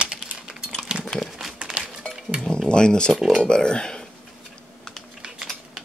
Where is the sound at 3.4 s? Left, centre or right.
Centre.